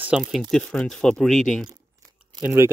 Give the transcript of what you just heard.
Something different for breeding in